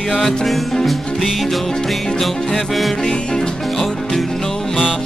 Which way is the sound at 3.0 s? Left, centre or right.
Left.